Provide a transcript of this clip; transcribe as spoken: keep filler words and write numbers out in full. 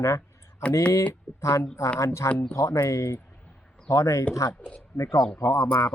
นะ อันนี้ทานอ่าอัญชันเพาะใน เพาะในถาดในกล่องเพาะเอามา